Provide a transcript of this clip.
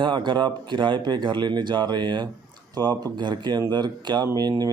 अगर आप किराए पे घर लेने जा रहे हैं तो आप घर के अंदर क्या मेन।